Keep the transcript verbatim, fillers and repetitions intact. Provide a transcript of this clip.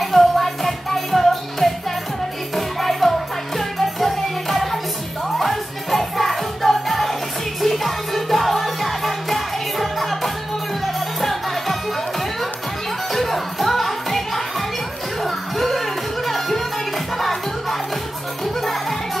완전 따이고 회사 사람이 따이고 학교에 가서 매일 가로 하듯이 어렸을 때 회사 운동 따라 시간 수도원 나간 자에게 전화 받은 몸으로 나가는 전화 같은 매우 아니 누구 너와 내가 아닌 누구 누구를 누구라 표현하긴 했다만 누가 누군지 누구나 다 알지.